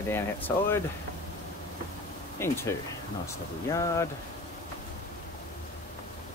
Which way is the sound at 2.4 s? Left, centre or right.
Centre.